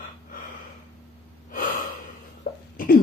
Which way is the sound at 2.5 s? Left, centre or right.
Left.